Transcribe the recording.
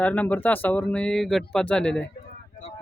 4 number तासावरून गटपास झालेले आहे.